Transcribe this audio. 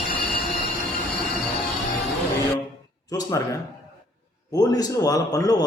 అయ్యో చూస్తున్నారుగా, పోలీసులు వాళ్ళ పనిలో.